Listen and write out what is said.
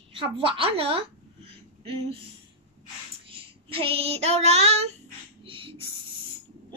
Học võ nữa. Thì đâu đó.